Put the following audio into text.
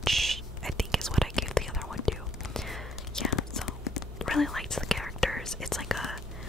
I think is what I gave the other one to. Yeah, so really liked the characters. It's like a